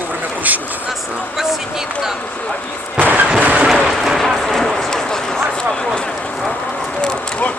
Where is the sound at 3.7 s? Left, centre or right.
Centre.